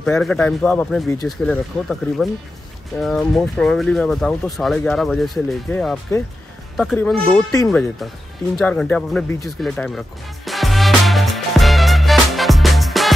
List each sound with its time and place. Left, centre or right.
0.0 s speech: centre
9.6 s music: centre